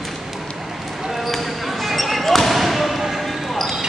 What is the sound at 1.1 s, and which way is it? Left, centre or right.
Basketball bounce, centre.